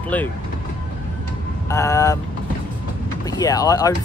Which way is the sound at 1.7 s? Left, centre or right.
Centre.